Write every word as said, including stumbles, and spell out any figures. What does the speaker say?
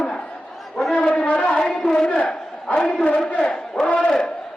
ஒன்னே மாடு ஐநூத்தி ஒண்ணு, ஐநூத்தி ஒண்ணு ஒரு ஆளு.